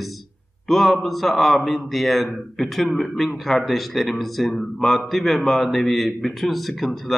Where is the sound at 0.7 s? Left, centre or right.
Centre.